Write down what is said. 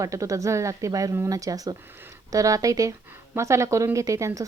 वाटत होतं, झळ लागते बाहेरून उन्हाची असं. तर आता इथे मसाला करून घेते त्यांचं.